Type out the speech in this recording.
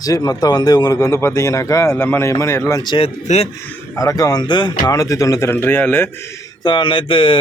மொத்தம் வந்து உங்களுக்கு வந்து பார்த்தீங்கன்னாக்கா லெமன் கிமன் எல்லாம் சேர்த்து அடக்கம் வந்து 492 ரியாலு. ஸோ நேற்று.